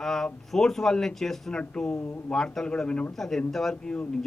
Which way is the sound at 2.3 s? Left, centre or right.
Centre.